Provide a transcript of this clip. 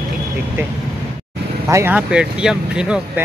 देखते हैं भाई। यहाँ पेटीएम, फिनो।